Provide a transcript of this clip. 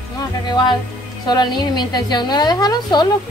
No, acá que va solo al niño y mi intención no era dejarlo solo.